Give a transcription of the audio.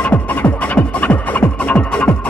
(no speech)